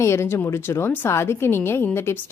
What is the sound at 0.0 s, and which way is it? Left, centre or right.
Speech, left.